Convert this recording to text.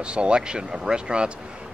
Selection of restaurants.